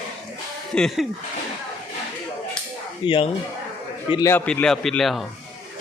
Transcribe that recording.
อิหยัง ปิดแล้วปิดแล้วปิดแล้ว